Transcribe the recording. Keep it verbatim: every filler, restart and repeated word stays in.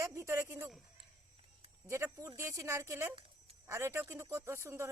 ভিতরে কিন্তু যেটা পুর দিয়েছি নারকেলের, আর এটাও কিন্তু কত সুন্দর।